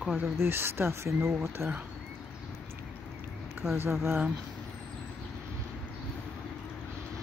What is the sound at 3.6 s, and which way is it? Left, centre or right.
Speech, right.